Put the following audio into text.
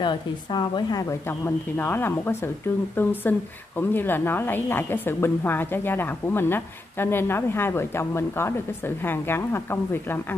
Đời thì so với hai vợ chồng mình thì nó là một cái sự tương sinh, cũng như là nó lấy lại cái sự bình hòa cho gia đạo của mình á. Cho nên nói với hai vợ chồng mình có được cái sự hàn gắn hoặc công việc làm ăn.